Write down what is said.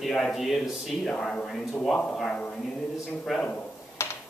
The idea to see the High Line and to walk the High Line, and it is incredible.